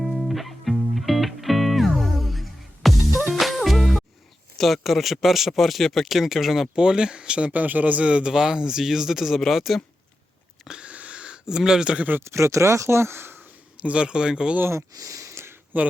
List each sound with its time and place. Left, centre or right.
0.0 s music: centre
4.5 s speech: centre
6.7 s speech: centre
7.5 s a man's voice: right
8.0 s speech: right
8.3 s speech: centre
10.7 s a sound: right
12.9 s speech: right
13.8 s speech: right
15.7 s a man's voice: right